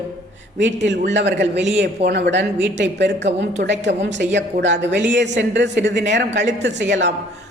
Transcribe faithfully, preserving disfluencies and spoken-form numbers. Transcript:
வீட்டில் உள்ளவர்கள் வெளியே போனவுடன் வீட்டை பெருக்கவும் துடைக்கவும் செய்யக்கூடாது. வெளியே சென்று சிறிது நேரம் கழித்து செய்யலாம்.